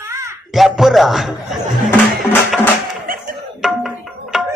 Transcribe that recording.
டெப்புரா.